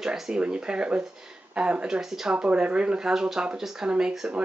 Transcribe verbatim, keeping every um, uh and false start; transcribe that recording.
Dressy when you pair it with um, a dressy top or whatever, even a casual top, it just kind of makes it more.